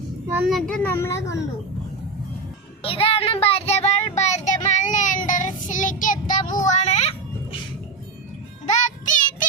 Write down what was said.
വന്നിട്ട് നമ്മളെ കൊണ്ടുപോകും. ഇതാണ് ഭാരതമാൾ. ഭാരതമാളിന്റെ എൻട്രൻസിലേക്ക് എത്താൻ പോവാണ്. ദാ എത്തി, എത്തി.